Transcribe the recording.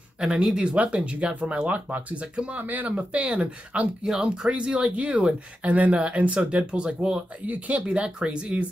And I need these weapons you got for my lockbox. He's like, come on, man, I'm a fan, and I'm crazy like you. And so Deadpool's like, well, you can't be that crazy.